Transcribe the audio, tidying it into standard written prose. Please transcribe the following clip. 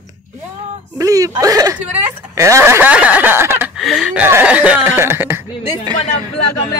Yeah. Bleep. This one a vlog, I'm